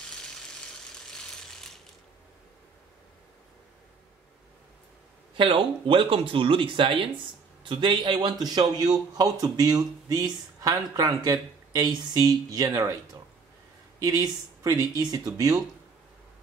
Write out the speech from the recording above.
Hello, welcome to Ludic Science. Today I want to show you how to build this hand-cranked AC generator. It is pretty easy to build.